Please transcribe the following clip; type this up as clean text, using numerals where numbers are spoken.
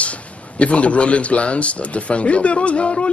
Even the rolling plans, the different governments.